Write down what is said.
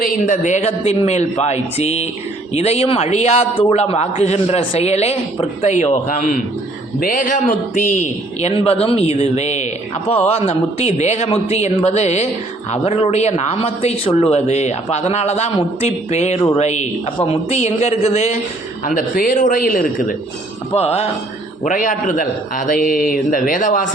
இந்த தேகத்தின் மேல் பாய்ச்சி இதையும் அழியா தூளம் ஆக்குகின்ற செயலே பிருக்தயோகம். தேகமுத்தி என்பதும் இதுவே. அப்போது அந்த முத்தி, தேகமுத்தி என்பது அவர்களுடைய நாமத்தை சொல்லுவது. அப்போ அதனால தான் முத்தி பேருரை. அப்போ முத்தி எங்கே இருக்குது? அந்த பேருரையில் இருக்குது. அப்போ உரையாற்றுதல், அதை இந்த வேதவாச.